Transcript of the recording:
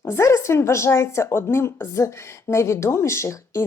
Зараз він вважається одним з найвідоміших і